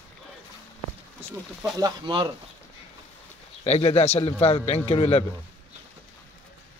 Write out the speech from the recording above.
اسمه التفاح الأحمر. العجلة ده أسلم فيها 40 كيلو لبن.